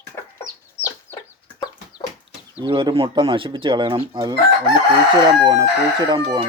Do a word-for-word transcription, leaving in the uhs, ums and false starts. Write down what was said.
ഈ ഒരു മുട്ട നശിപ്പിച്ച് കളയണം. അത് ഒന്ന് കുഴിച്ചിടാൻ പോവാണ് കുഴിച്ചിടാൻ പോവാണ്.